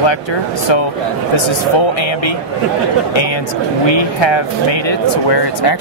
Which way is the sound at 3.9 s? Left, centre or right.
Left.